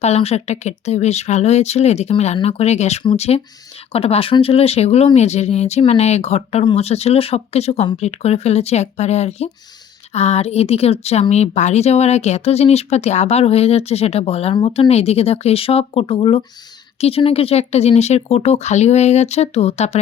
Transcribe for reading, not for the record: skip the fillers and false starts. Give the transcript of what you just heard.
পালং শাকটা খেতে বেশ ভালো হয়েছিল। এদিকে আমি রান্না করে গ্যাস মুছে কটা বাসন ছিল সেগুলোও মেজে নিয়েছি, মানে ঘরটার মোছা ছিল, সব কিছু কমপ্লিট করে ফেলেছি একবারে আর কি। আর এদিকে হচ্ছে আমি বাড়ি যাওয়ার আগে এত জিনিসপাতি আবার হয়ে যাচ্ছে সেটা বলার মতো না। এদিকে দেখো এই সব কোটোগুলো কিছু না কিছু একটা জিনিসের কোটো খালি হয়ে গেছে। তো তারপরে।